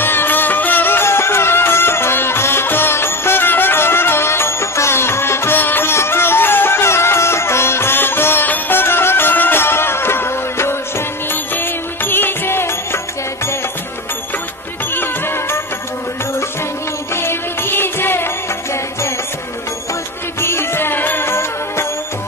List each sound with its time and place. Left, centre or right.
0.0 s music: left
15.0 s music: left
17.1 s music: left
20.3 s music: left